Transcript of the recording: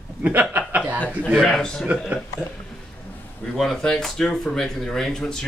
Dad. Yes. We want to thank Stu for making the arrangements here.